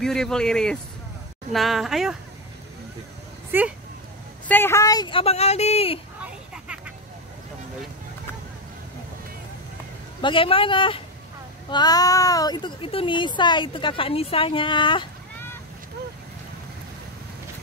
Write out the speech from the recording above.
Beautiful it is. Nah, ayo. See? Say hi, Abang Aldi. Bagaimana? Wow, itu Nisa, itu kakak Nisanya.